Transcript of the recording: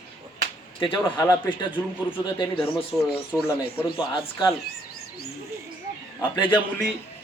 त्याच्यावर हालापेष्टा जुलूम करून सुद्धा त्यांनी धर्म सोडला नाही. परंतु आजकाल आपल्या ज्या मुली